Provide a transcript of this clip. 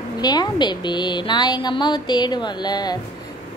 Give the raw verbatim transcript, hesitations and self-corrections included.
ஏன் பேபி? நான் எங்கள் அம்மாவை தேடுவேன்ல.